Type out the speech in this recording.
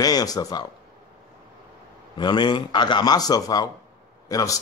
Damn self out. You know what I mean? I got myself out, and I'm